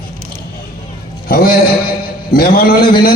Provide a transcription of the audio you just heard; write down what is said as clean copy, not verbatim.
હવે મહેમાનોને વિનંતી.